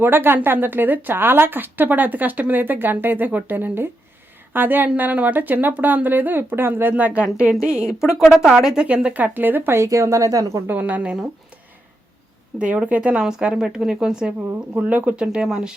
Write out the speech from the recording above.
కూడా గంట అందట్లేదు. చాలా కష్టపడి అతి కష్టం మీద అయితే గంట అయితే కొట్టానండి. అదే అంటున్నాను అనమాట, చిన్నప్పుడు అందలేదు, ఇప్పుడు అందలేదు నాకు గంట ఏంటి. ఇప్పుడు కూడా తాడైతే కింద కట్టలేదు, పైకే ఉందని అయితే అనుకుంటూ ఉన్నాను నేను. దేవుడికైతే నమస్కారం పెట్టుకుని కొంతసేపు గుళ్ళో కూర్చుంటే మన.